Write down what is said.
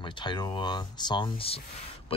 My title songs. But